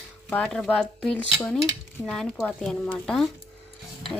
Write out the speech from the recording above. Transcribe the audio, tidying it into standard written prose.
Water బాగా పీల్చుకొని నానిపోతాయి అన్నమాట.